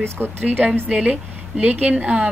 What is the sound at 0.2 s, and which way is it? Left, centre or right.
Speech, centre.